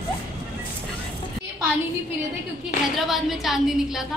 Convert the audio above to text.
ये पानी नहीं पी रहे थे क्योंकि हैदराबाद में चांद नहीं निकला था।